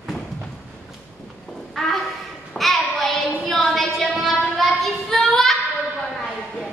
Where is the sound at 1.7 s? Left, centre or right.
Centre.